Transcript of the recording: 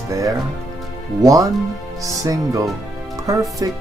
There one single perfect